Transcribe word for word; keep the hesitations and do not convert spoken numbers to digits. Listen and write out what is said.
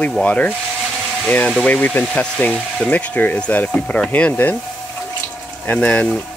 Water. And the way we've been testing the mixture is that if we put our hand in and then